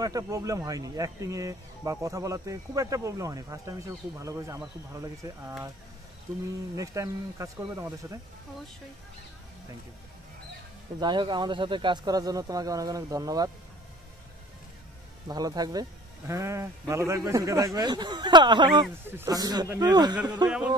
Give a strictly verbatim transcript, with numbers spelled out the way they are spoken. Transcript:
একটা প্রবলেম হয়নি অ্যাক্টিংয়ে বা কথা বলাতে, খুব একটা প্রবলেম হয়নি। ফার্স্ট টাইম হিসেবে খুব ভালো করেছে, আমার খুব ভালো লেগেছে। আর তুমি নেক্সট টাইম কাজ করবে তোমাদের সাথে? অবশ্যই। Thank you. তো যাই হোক, আমাদের সাথে কাজ করার জন্য তোমাকে অনেক অনেক ধন্যবাদ। ভালো থাকবে। হ্যাঁ, ভালো থাকবে, সুখে থাকবে, স্বামী সন্তান নিয়ে সংসার করবে এমন।